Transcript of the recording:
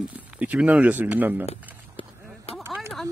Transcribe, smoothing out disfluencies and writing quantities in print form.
2000'den öncesi bilmem ben. Evet, ama aynı.